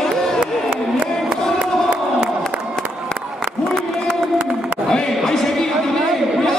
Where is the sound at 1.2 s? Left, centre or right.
Right.